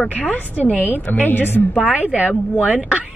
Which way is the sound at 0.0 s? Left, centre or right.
Left.